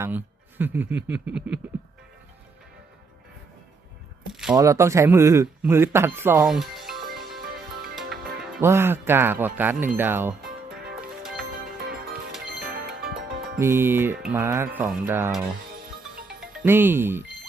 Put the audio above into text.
ง อ๋อ เราต้องใช้มือตัดซอง ว่ากากกว่าการ์ดหนึ่งดาว มีม้าสองดาว นี่